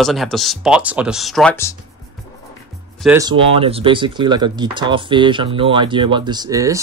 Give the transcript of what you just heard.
Doesn't have the spots or the stripes. This one is basically like a guitarfish. I have no idea what this is.